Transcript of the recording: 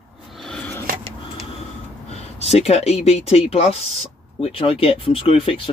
Sika EBT Plus, which I get from Screwfix for